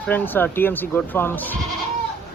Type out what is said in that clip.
Friends, TMC Goat Farms.